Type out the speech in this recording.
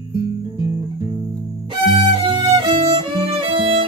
(no speech)